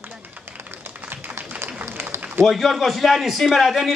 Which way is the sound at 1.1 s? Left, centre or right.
Right.